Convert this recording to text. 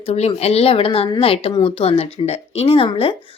തുള്ളിയും എല്ലാം ഇവിടെ നന്നായിട്ട് മൂത്ത് വന്നിട്ടുണ്ട്. ഇനി നമ്മൾ